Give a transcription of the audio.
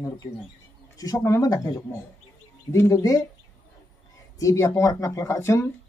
Ripengrang. Chu·sokna mangmang dakengjokmo. Indide, je biapo anga rikna plan ka·achim,